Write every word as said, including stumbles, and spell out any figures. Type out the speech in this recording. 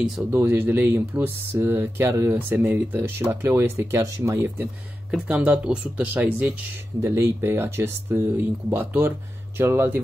Sau douăzeci de lei în plus chiar se merită și la Cleo este chiar și mai ieftin. Cred că am dat o sută șaizeci de lei pe acest incubator. Celălalt.